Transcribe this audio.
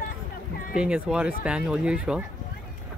Being his water spaniel usual.